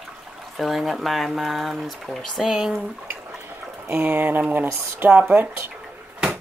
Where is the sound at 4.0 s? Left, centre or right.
Right.